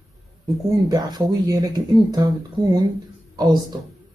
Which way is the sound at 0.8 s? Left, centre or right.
Centre.